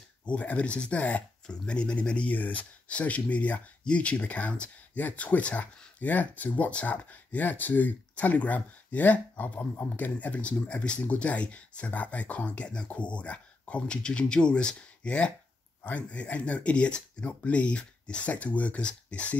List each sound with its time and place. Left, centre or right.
0.2 s speech: left
1.5 s speech: centre